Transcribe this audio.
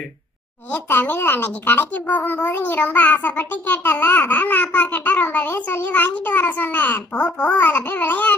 ஏ தமிழ், அன்னைக்கு கடைக்கு போகும்போது நீ ரொம்ப ஆசைப்பட்டு கேட்டல, அதான் நான் அப்பா கிட்ட ரொம்பவே சொல்லி வாங்கிட்டு வர சொன்னேன். போ போ, அதுல போய் விளையாடு.